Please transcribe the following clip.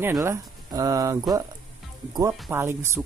Ini adalah gue paling suka.